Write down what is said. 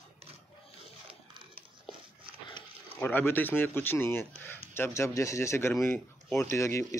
और अभी तो इसमें ये कुछ नहीं है, जब जब जैसे जैसे गर्मी और तेज होगी।